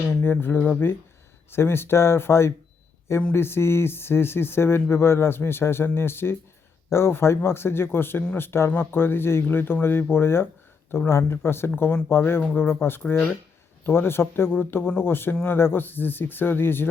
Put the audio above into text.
Indian philosophy semester 5 MDC CC 7 পেপারের last minute suggestion নিয়ে এসেছি। দেখো, 5 মার্কসের যে কোশ্চেনগুলো স্টার মার্ক করে দিয়েছে, এইগুলোই তোমরা যদি পড়ে যাও, তোমরা 100% কমন পাবে এবং তোমরা পাস করে যাবে। তোমাদের সবথেকে গুরুত্বপূর্ণ কোশ্চেনগুলো দেখো, CC 6-এও দিয়েছিল।